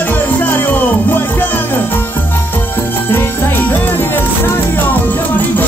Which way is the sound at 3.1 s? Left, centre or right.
Left.